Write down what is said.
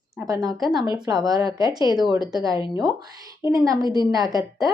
അപ്പം നമുക്ക് നമ്മൾ ഫ്ലവറൊക്കെ ചെയ്ത് കൊടുത്തു കഴിഞ്ഞു. ഇനി നമ്മൾ ഇതിന്റെ അകത്ത്